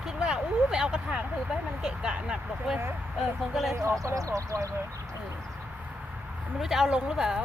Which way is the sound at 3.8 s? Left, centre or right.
Right.